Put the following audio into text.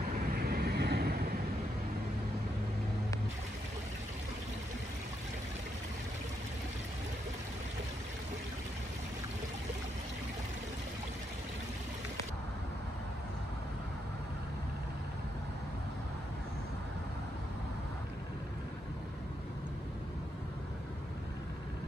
(no speech)